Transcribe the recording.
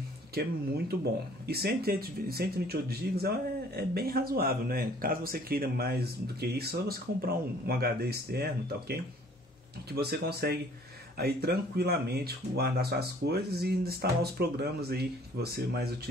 Que é muito bom. E 128 GB é bem razoável, né? Caso você queira mais do que isso, só você comprar um HD externo, tá ok? Que você consegue aí tranquilamente guardar suas coisas e instalar os programas aí que você mais utiliza.